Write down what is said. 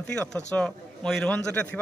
ଅଥଚ ମୟୂରଭଞ୍ଜରେ ଥିବା।